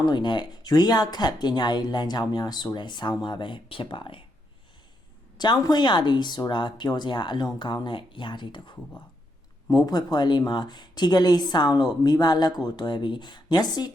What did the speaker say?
တွေနဲ့ရွေးရခက်ပညာရေးလမ်းကြောင်းများဆိုတဲ့ဆောင်းပါပဲဖြစ်ပါတယ်။ကျောင်းဖွင့်ရာသီဆိုတာပျော်စရာအလွန်ကောင်းတဲ့ရာသီတစ်ခုပေါ့။မိုးဖွဲဖွဲလေးမှာထီကလေးဆောင်းလို့မိဘလက်ကိုတွဲပြီးမျက်စိ